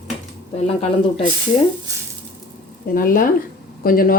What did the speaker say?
இப்போ எல்லாம் கலந்து விட்டாச்சு. இது நல்லா கொஞ்சம்.